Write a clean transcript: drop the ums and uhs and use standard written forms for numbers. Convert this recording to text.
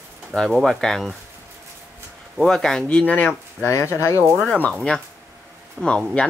Rồi bố ba càng zin anh em, là anh em sẽ thấy cái bố nó rất là mỏng nha, nó mỏng dán.